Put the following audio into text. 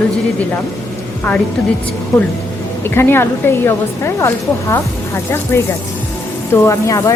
জিরে দিলাম, আর একটু দিচ্ছি হলুদ। এখানে আলুটা এই অবস্থায় অল্প হাফ ভাজা হয়ে গেছে। তো আমি আবার